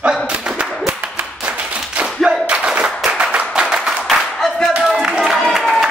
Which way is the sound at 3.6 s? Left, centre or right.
Centre.